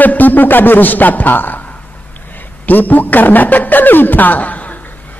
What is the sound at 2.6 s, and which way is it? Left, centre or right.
Speech, left.